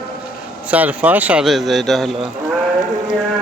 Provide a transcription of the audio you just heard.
চারপাশ। আর এই যে এটা হলো।